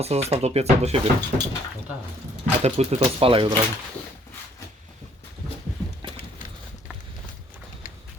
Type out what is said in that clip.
Zostaw do pieca do siebie. No tak. A te płyty to spalaj od razu.